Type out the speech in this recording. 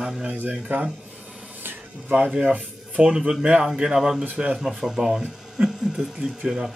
Man sehen kann. Weil wir vorne wird mehr angehen, aber müssen wir erstmal verbauen. Das liegt hier noch.